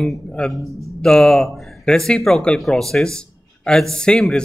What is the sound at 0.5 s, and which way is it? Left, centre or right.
Speech, centre.